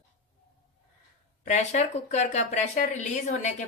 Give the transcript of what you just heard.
pressure cooker का pressure release होने के